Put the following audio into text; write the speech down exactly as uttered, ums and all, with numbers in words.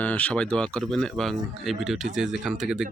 সবাই দোয়া করবেন এবং এই ভিডিওটি যে যেখান থেকে দেখবেন।